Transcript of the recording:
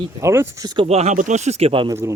Ale wszystko, bo aha, bo tu masz wszystkie palmy w gruncie.